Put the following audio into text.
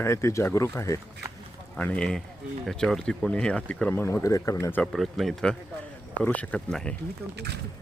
आहे ते जागरूक आहे आणि याच्यावरती कोणीही अतिक्रमण वगैरे करण्याचा प्रयत्न इथं करू शकत नाही.